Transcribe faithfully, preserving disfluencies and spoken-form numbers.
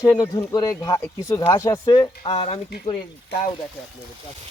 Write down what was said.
নতুন করে কিছু ঘাস আছে, আর আমি কি করি তাও দেখে আপনাদের কাছে।